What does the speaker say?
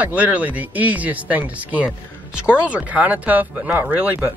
Like literally the easiest thing to skin. Squirrels are kind of tough, but not really. But